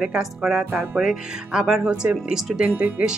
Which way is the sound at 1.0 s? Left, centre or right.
Centre.